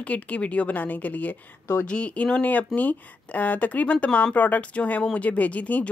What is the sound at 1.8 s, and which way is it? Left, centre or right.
Speech, left.